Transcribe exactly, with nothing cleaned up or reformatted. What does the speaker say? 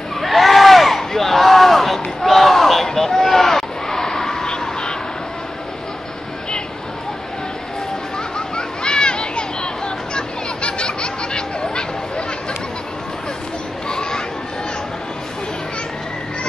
Dia yang tiga menang kita.